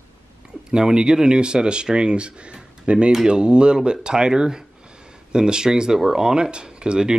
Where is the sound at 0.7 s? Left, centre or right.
Centre.